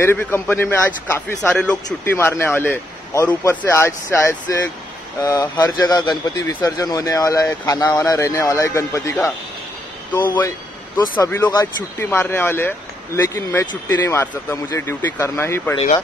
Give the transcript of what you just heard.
मेरी भी कंपनी में आज काफ़ी सारे लोग छुट्टी मारने वाले हैं और ऊपर से आज शायद से हर जगह गणपति विसर्जन होने वाला है, खाना वाना रहने वाला है गणपति का, तो वही तो सभी लोग आज छुट्टी मारने वाले हैं, लेकिन मैं छुट्टी नहीं मार सकता, मुझे ड्यूटी करना ही पड़ेगा।